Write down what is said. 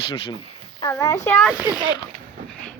Şimdi. Ya ben şey açtım.